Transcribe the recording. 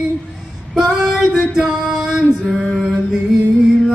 By the dawn's early